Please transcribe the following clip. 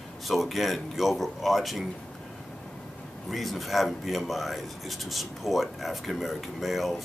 So again, the overarching reason for having BMI is to support African American males.